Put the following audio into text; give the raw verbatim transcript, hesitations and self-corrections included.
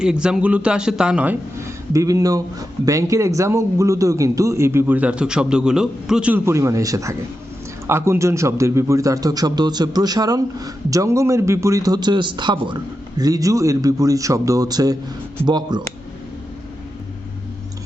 এক্সামগুলোতে আসে তা নয়, বিভিন্ন ব্যাংকের এক্সামগুলোতেও কিন্তু এই বিপরীতার্থক শব্দগুলো প্রচুর পরিমাণে এসে থাকে। আকুঞ্চন শব্দের বিপরীতার্থক শব্দ হচ্ছে প্রসারণ, জঙ্গমের বিপরীত হচ্ছে স্থাবর, ঋজু এর বিপরীত শব্দ হচ্ছে বক্র।